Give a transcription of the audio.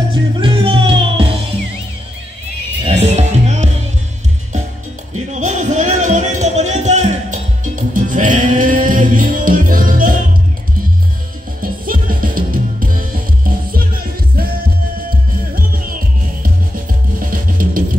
Chiflido. Eso, chingado. Y nos vamos a bailar lo bonito, pariente. Seguimos bailando. Suena, suena y dice, ¡vámonos!